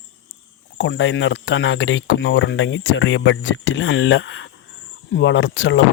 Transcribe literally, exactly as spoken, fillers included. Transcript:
കൊണ്ടുപോയി നിർത്താൻ ആഗ്രഹിക്കുന്നവരുണ്ടെങ്കിൽ ചെറിയ ബഡ്ജറ്റിൽ നല്ല വളർച്ചയുള്ള.